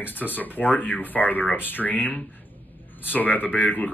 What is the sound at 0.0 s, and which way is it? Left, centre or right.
Speech, left.